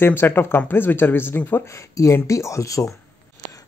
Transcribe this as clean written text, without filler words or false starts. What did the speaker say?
Same set of companies which are visiting for ENT also.